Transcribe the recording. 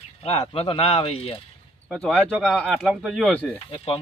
હા, હાથમાં તો ના આવે યાર. પણ ચોય ચોક આટલામાં તો ગયો હશે. એક કામ.